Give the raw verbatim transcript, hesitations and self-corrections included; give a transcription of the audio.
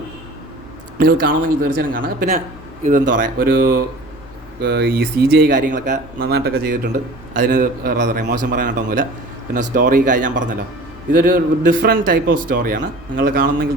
നിങ്ങൾ കാണുന്നെങ്കിൽ തീർച്ചയായിട്ടും കാണുക. പിന്നെ ഇതെന്താ പറയുക, ഒരു ഏഹ്, ഈ C G I കാര്യങ്ങളൊക്കെ നന്നായിട്ടൊക്കെ ചെയ്തിട്ടുണ്ട്. അതിന് വേറെ പറയുക, മോശം പറയാനായിട്ടൊന്നുമില്ല. പിന്നെ സ്റ്റോറി കാര്യം ഞാൻ പറഞ്ഞല്ലോ, ഇതൊരു different type of സ്റ്റോറിയാണ്. നിങ്ങൾ കാണുന്നെങ്കിൽ.